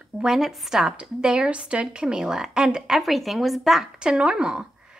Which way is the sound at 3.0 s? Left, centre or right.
Centre.